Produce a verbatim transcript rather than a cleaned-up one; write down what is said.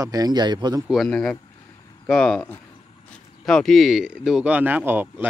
แผงใหญ่พอสมควรนะครับ ก็ เท่าที่ดูก็น้ำออกไหล